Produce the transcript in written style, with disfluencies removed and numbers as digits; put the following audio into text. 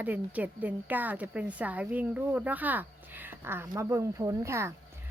เด่น 7 เด่น 9 จะเป็นสายวิ่งรูดเนาะค่ะ มาเบิ่งผลค่ะ